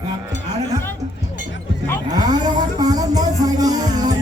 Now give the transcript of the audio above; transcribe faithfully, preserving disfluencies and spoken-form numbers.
ครับเอาละครับ เอาละครับป่าลั่นน้อยไฟแดง